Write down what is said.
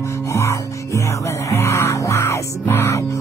Hell, you will realize, man.